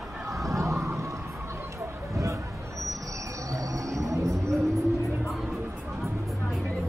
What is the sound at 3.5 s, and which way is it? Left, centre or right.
Music, right.